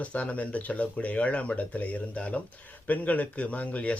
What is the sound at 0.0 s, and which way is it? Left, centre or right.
Speech, left.